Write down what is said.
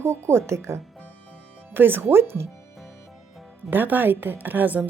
Котика. Ви згодні? Давайте разом.